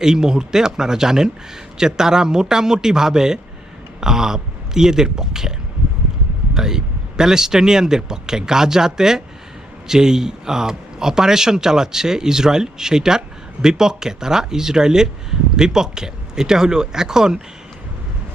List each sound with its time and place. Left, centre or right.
0.0 s speech: right